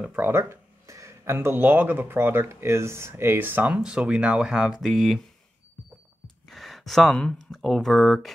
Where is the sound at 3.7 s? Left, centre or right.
Centre.